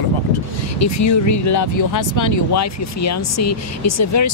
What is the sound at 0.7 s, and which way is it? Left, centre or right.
Speech, left.